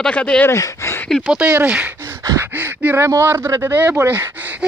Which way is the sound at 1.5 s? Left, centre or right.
Right.